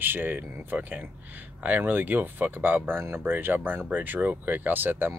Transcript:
Shit, and fucking, I didn't really give a fuck about burning the bridge. I burned the bridge real quick. I set that